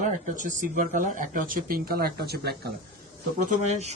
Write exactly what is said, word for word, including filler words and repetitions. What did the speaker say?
একটা হচ্ছে silver colour, একটা হচ্ছে পিঙ্ক কালার, একটা হচ্ছে ব্ল্যাক কালার। তো প্রথমে।